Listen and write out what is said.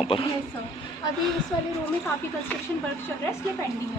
पर? Yes sir, अभी इस वाले रो में काफ़ी कंस्ट्रक्शन वर्क चल रहा है, इसलिए पेंडिंग है।